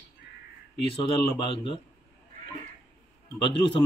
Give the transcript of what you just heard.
ఈ సోదాల్లో భాగంగా భద్రుకు.